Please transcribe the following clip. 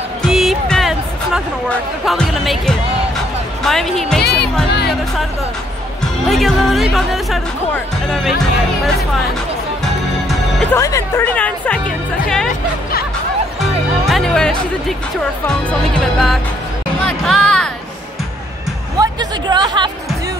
Defense. It's not gonna work. They're probably gonna make it. Miami Heat makes it on the other side of the... They get literally on the other side of the court and they're making it, but it's fine. It's only been 39 seconds, okay? Anyway, she's addicted to her phone, so let me give it back. Oh my gosh. What does a girl have to do?